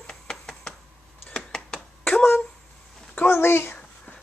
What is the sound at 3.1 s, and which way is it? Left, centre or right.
Speech, left.